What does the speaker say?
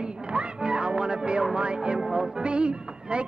I want to feel my impulse beat. Take